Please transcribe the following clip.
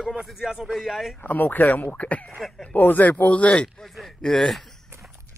Kòman sitiyasyon peyi a ye? I'm okay, I'm okay. Poze, poze. Yeah.